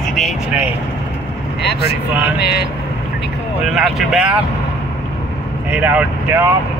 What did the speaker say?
Day today. Absolutely, pretty fun. Man. Pretty cool. But not too bad. 8-hour job.